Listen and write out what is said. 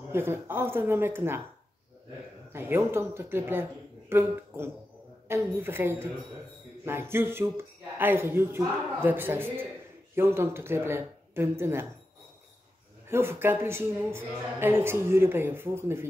Je kunt altijd naar mijn kanaal. Naar jonathandeclipler.com. En niet vergeten, mijn YouTube, eigen YouTube website, jonathandeclipler.nl. Heel veel kijkplezier nog en ik zie jullie bij de volgende video.